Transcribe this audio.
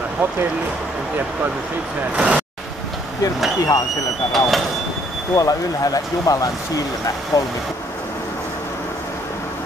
Hotelli, en tiedä toimiko se itsenäisesti. Kirkon piha on sillä rauhallisesti. Tuolla ylhäällä Jumalan silmä kolmi.